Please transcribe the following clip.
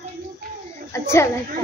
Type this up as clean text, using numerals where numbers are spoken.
अच्छा लगता है।